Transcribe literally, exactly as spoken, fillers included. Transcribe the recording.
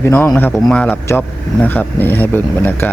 พี่น้องนะครับ ผมมารับจ็อบนะครับนี่ให้เบิ่งบรรยากาศ.